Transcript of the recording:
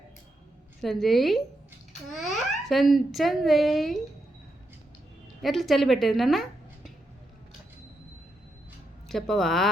సంజయ్, సంజయ్, ఎట్లా చలి పెట్టేది నాన్న? చెప్పవా?